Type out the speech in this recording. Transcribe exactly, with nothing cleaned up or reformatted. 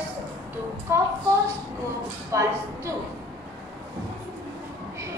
To Kaufau School Bus two.